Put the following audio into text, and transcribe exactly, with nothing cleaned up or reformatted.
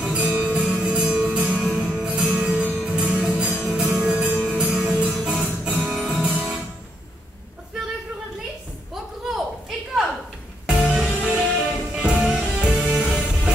Wat speelde u vroeger het liefst? Rock'n'roll. Ik ook.